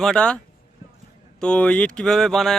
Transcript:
ভাটা। তো ইট কীভাবে বানায়।